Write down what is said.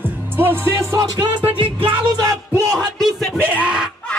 Você só canta de galo da porra do CPA!